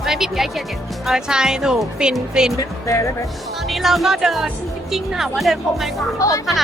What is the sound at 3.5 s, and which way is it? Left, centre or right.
Speech, centre.